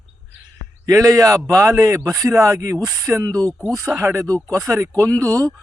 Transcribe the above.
ಎಳೆಯ ಬಾಲೆ ಬಸಿರಾಗಿ ಉಸ್ಸೆಂದು ಕೂಸ ಹಡೆದು ಕೊಸರಿ ಕೊಂದು.